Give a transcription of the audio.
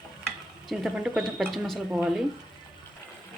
చింతపండు కొంచెం పచ్చి మసాలా పోవాలి.